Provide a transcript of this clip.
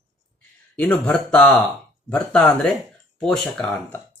ಇನ್ನು ಭರ್ತ, ಭರ್ತ ಅಂದರೆ ಪೋಷಕ ಅಂತ.